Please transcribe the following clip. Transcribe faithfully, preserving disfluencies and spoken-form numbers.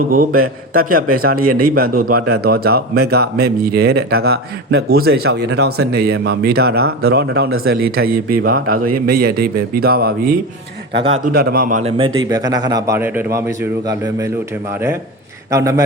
ကိုပဲသတ်ဖြတ်ပယ်ရှားလျက်နိဗ္ဗာန်သို့သွားတတ်သောကြောင့်မဂ်ကမဂ်မည်တယ်တဲ့။ဒါကကိုးဆယ့်ခြောက်ရက်နှစ်ထောင့်ဆယ့်နှစ်ရက်မှာမေးထားတာဒါတော့နှစ်ထောင့်နှစ်ဆယ့်လေးထပ်ရေးပေးပါ။ဒါဆိုရင်မဂ်ရဲ့အဓိပ္ပာယ်ပြီးသွားပါပြီ။ဒါကသုတဓမ္မမှာလည်းမဂ်အဓိပ္ပာယ်ခဏခဏပါတဲ့အတွက်ဓမ္မမိတ်ဆွေတို့ကလွယ်မယ်လို့ထင်ပါတယ်။နောက်နံပါတ်